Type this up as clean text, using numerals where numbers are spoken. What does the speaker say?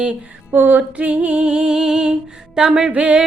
போற்றி. தமிழ்.